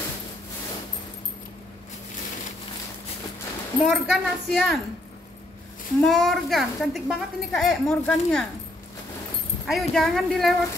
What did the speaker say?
Morgan Asian. Morgan, cantik banget ini Kak Morgannya. Ayo jangan dilewat.